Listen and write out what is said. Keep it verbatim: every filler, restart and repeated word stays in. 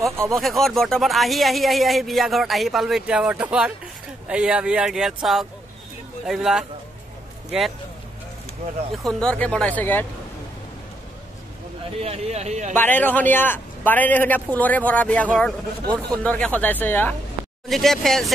অৱশেষত বৰ্তমান আহি আহি আহি আহি বিয়া ঘৰত আহি পালো এতিয়া বৰ্তমান। এয়া বিয়াৰ গেট চাওক, এইবিলাক গেট কি সুন্দৰকে বনাইছে গেট। বাৰে ৰহনীয়া বাৰে ৰহনীয়া ফুলৰে ভৰা বিয়া ঘৰত বহুত সুন্দৰকে সজাইছে এয়া। ৰঞ্জিতে।